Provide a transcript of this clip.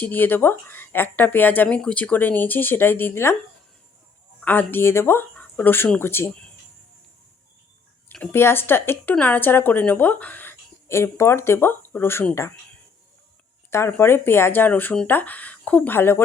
দিয়ে দেবো। একটা পেঁয়াজ আমি কুচি করে নিয়েছি, সেটাই দিয়ে দিলাম। আর দিয়ে দেবো রসুন কুচি। পেঁয়াজটা একটু নাড়াচাড়া করে নেব, এরপর দেব রসুনটা। তারপরে পেঁয়াজ আর রসুনটা খুব ভালো করে।